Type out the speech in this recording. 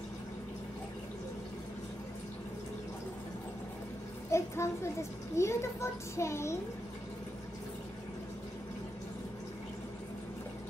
It comes with this beautiful chain.